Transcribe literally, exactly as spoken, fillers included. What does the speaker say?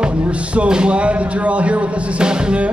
And we're so glad that you're all here with us this afternoon.